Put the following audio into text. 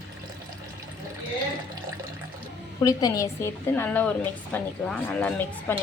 புளித்தண்ணியை சேர்த்து நல்லா ஒரு மிக்ஸ் பண்ணிக்கலாம். நல்லா மிக்ஸ் பண்ணி.